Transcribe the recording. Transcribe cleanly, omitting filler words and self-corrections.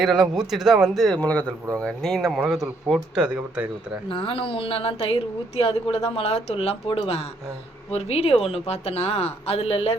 தயிரெல்லாம் ஊற்றிட்டு தான் வந்து மிளகாத்தூள் போடுவாங்க. நீ என்ன மிளகாத்தூள் போட்டு அதுக்கப்புறம் தயிர் ஊற்றுற? நானும் முன்னெல்லாம் தயிர் ஊற்றி அது கூட தான் மிளகாத்தூள்லாம் போடுவேன். ஒரு வீடியோ ஒன்று பார்த்தேனா, அதில்.